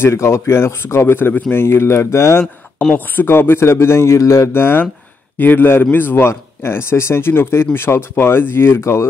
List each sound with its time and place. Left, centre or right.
0.0 s speech: left
4.5 s speech: left